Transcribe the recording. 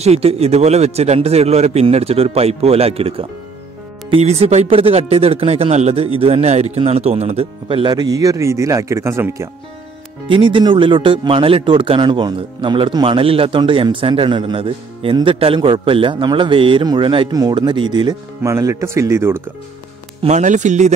Sheet ഇതുപോലെ വെച്ച് രണ്ട് സൈഡിലും ഓരോ പിന്നടിച്ചിട്ട് ഒരു പൈപ്പ് പോലെ ആക്കിയെടുക്കുക. PVC pipe എടുത്ത് കട്ട് ചെയ്തെടുക്കണേക്കെ നല്ലത് ഇത് തന്നെ ആയിരിക്കും എന്നാണ് തോന്നുന്നത്. അപ്പോൾ എല്ലാവരും ഈ ഒരു രീതിയിൽ ആക്കിയെടുക്കാൻ ശ്രമിക്കുക. ഇനി ഇതിന്റെ ഉള്ളിലോട്ട് മണലിട്ട് കൊടുക്കാനാണ് പോകുന്നത്. നമ്മളടുത്ത് മണലില്ലാത്തതുകൊണ്ട് എംസാൻഡാണ് ഇടുന്നത്. എന്തിട്ടാലും കുഴപ്പമില്ല, നമ്മളെ വേര് മുഴുവനായിട്ട് മൂടുന്ന രീതിയിൽ മണലിട്ട് ഫില്ല് ചെയ്ത് കൊടുക്കുക. മണൽ ഫില്ല് ചെയ്ത്.